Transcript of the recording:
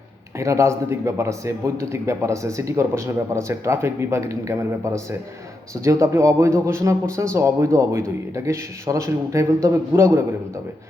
এটা রাজনৈতিক ব্যাপার আছে, বৈদ্যুতিক ব্যাপার আছে, সিটি কর্পোরেশনের ব্যাপার আছে, ট্রাফিক বিভাগের ইনকামের ব্যাপার আছে। সো যেহেতু আপনি অবৈধ ঘোষণা করছেন, সো অবৈধ অবৈধই, এটাকে সরাসরি উঠাই ফেলতে হবে, গুঁড়া গুঁড়া করে ফেলতে হবে।